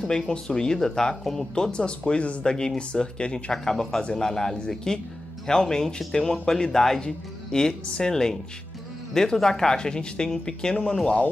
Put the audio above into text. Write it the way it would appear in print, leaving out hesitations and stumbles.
Bem construída, tá? Como todas as coisas da GameSir que a gente acaba fazendo análise aqui, realmente tem uma qualidade excelente. Dentro da caixa a gente tem um pequeno manual.